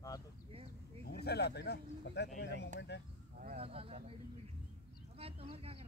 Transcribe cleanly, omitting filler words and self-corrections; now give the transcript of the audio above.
हाँ तो दूर से लाते ना, पता है तुम्हें ये मूवमेंट है।